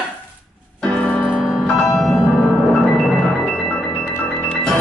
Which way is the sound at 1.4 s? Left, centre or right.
Centre.